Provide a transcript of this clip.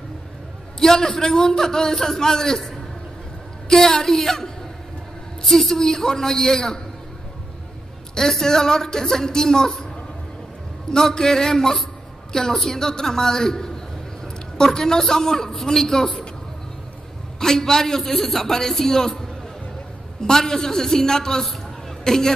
Yo les pregunto a todas esas madres, ¿qué harían si su hijo no llega? Ese dolor que sentimos, no queremos que lo sienta otra madre, porque no somos los únicos. Hay varios desaparecidos, varios asesinatos en Guerrero.